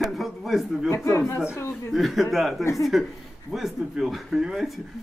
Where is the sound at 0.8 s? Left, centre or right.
Left.